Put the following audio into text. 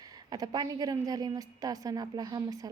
आता पाणी गरम झाले मस्त असा ना आपला हा मसाला.